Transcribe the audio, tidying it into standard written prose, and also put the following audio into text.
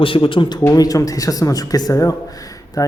보시고 좀 도움이 좀 되셨으면 좋겠어요.